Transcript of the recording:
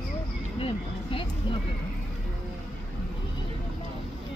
Okay?